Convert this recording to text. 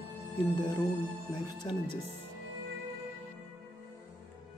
in their own life challenges.